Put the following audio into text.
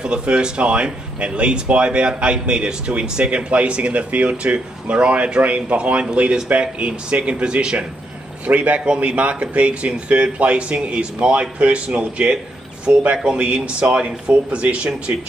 For the first time and leads by about 8 metres to in second placing in the field to Mariah Dream behind the leaders back in second position. Three back on the marker pegs in third placing is My Personal Jet. Four back on the inside in fourth position to